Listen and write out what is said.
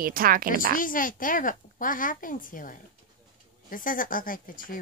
You talking about? The tree's right there, but what happened to it? This doesn't look like the tree.